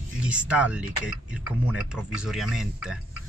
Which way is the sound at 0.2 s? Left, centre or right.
Centre.